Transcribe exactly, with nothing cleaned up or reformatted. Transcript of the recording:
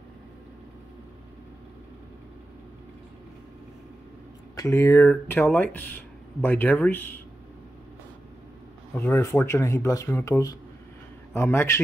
Clear tail lights by Jevries. I was very fortunate he blessed me with those. Um, actually.